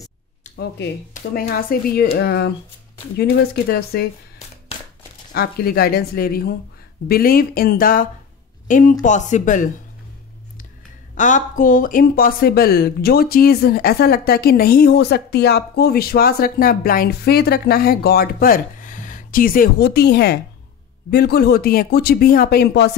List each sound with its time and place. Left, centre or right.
0.6 s speech: left
5.3 s speech: left
11.1 s speech: left